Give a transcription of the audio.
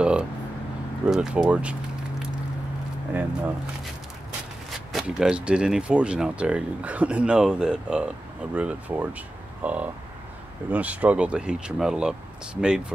Rivet forge, and if you guys did any forging out there, you're going to know that a rivet forge, you're going to struggle to heat your metal up. It's made for